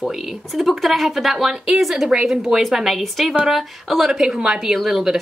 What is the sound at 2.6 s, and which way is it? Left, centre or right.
A woman's voice, centre.